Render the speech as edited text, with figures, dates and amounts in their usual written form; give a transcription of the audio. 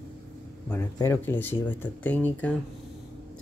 Bueno, espero que les sirva esta técnica.